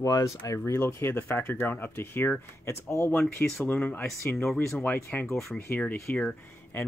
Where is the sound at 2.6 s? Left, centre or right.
Left.